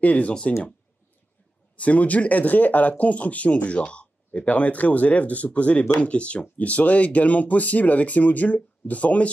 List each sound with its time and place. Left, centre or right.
0.0 s speech: left
0.3 s speech: centre
1.8 s speech: left